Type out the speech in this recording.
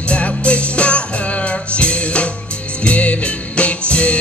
That which might hurt you is giving me chills.